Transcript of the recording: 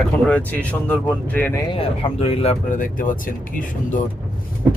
এখন রয়েছি সুন্দরবন ট্রেনে। আলহামদুলিল্লাহ, আপনারা দেখতে পাচ্ছেন কি সুন্দর।